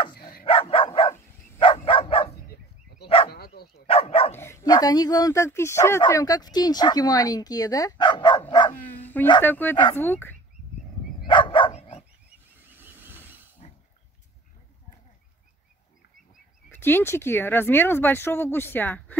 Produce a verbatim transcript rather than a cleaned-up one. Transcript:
Нет, они, главное, так пищат, прям как птенчики маленькие, да? У них такой этот звук. Птенчики размером с большого гуся.